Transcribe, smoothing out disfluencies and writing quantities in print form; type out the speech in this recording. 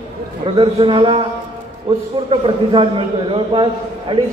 प्रदर्शनाला उत्स्फूर्त प्रतिसाद मिळतोय. जवळपास 2.5.